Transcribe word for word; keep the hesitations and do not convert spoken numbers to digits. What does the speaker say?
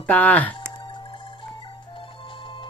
った。